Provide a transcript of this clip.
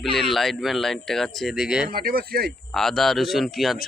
Lightman light টাকাচ্ছে এদিকে আদা রসুন পেঁয়াজ।